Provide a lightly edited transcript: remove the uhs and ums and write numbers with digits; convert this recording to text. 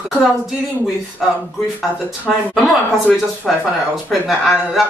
Because I was dealing with grief at the time. My mom passed away just before I found out I was pregnant, and that